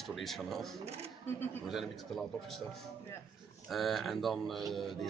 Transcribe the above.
Tournees gaan halen. We zijn een beetje te laat opgestaan. Ja. En dan deze.